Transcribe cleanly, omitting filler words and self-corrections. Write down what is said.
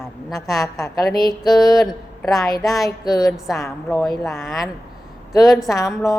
นะคะค่ะกรณีเกินรายได้เกิน 300 ล้าน เกิน